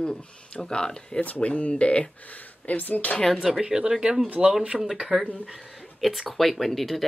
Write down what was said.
Oh god, it's windy. I have some cans over here that are getting blown from the curtain. It's quite windy today.